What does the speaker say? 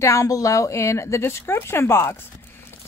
Down below in the description box.